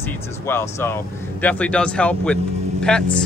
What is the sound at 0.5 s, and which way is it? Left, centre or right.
Speech, centre.